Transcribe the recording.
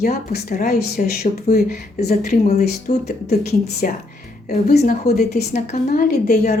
Я постараюся, щоб ви затримались тут до кінця. Ви знаходитесь на каналі, де я